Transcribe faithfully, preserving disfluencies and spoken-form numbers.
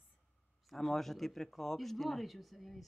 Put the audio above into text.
A može ti preko opštine. Izborit ću se ja.